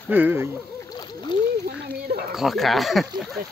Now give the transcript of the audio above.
เฮ้ย มันบ่มีดอก คอขา